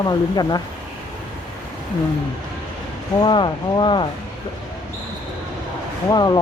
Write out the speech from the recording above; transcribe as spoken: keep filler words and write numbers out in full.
มาลุ้นกันนะ อืม เพราะว่าเพราะว่า เพราะว่าเรา